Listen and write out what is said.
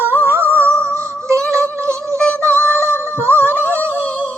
വിളക്കിന്റെ നാളം പോലെ.